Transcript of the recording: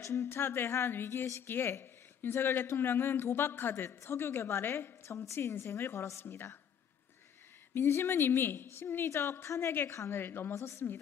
중차대한 위기의 시기에 윤석열 대통령은 도박하듯 석유 개발에 정치 인생을 걸었습니다. 민심은 이미 심리적 탄핵의 강을 넘어섰습니다.